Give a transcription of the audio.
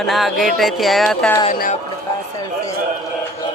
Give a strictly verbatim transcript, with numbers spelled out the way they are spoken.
અને આ ગેટેથી આવ્યા હતા અને આપણે પાછળ છે.